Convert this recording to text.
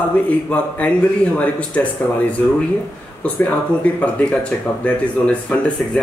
साल में एक बार एनुअली हमारे कुछ टेस्ट करवाने ज़रूरी है। उसमें आंखों के पर्दे का checkup, that is known as fundus exam।